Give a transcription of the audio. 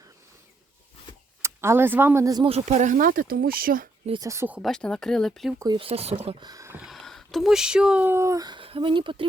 Але з вами не зможу перегнати, тому що, дивіться, сухо, бачите, накрили плівкою, все сухо. Тому що мені потрібно.